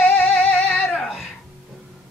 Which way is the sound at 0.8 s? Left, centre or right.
Centre.